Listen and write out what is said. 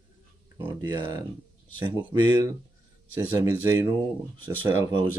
kemudian Syekh Muqbil, Syekh Jamil Zainu, Syekh Al-Fauzan.